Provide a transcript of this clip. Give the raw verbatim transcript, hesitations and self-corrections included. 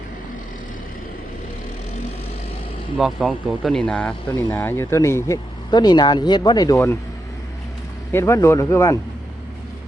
บล็อกสองตัวตัวนี้หนาตัวนี้หนาอยู่ตัวนี้เฮ็ดตัวนี้หนาเฮ็ดบ่ได้โดน เฮ็ดบ่โดนก็คือมัน